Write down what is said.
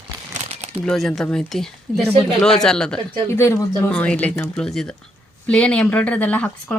Blouse ಅಂತ ಐತಿ. Blouse ಅಲ್ಲದ. ಇದು ಇರ್ಬೋದು. ಹ್ಞೂ, ಇಲ್ಲ ಐತಿ ನಾವು ಬ್ಲೌಸ್ ಇದು. ಪ್ಲೇನ್ ಎಂಬ್ರಾಯ್ಡ್ರಿ ಅದೆಲ್ಲ ಹಾಕಿಸ್ಕೊಳಕ್.